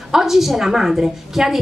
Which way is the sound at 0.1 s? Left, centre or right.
Centre.